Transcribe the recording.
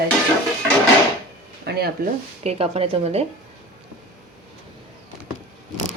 आणि आपलं केक आपण याच्यामध्ये.